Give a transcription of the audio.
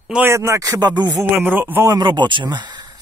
No jednak chyba był wołem roboczym.